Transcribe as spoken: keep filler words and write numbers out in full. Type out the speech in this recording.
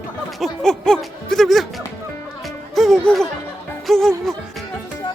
어, 어, 어, 비둘기다. 구구 구구 구구 구구.